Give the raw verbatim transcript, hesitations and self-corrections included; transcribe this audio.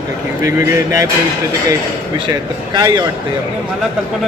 की वेगवेगळे न्यायप्रविष्ट जे काही विषय आहेत, तर काय वाटतं याबद्दल? मला कल्पना.